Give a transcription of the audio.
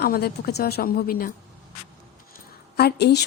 আমাদের পক্ষে যাওয়া সম্ভবই না। আর এই।